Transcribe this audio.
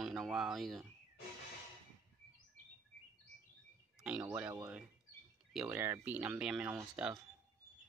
In a while either. I ain't know what that was. He over there beating and bamming on stuff.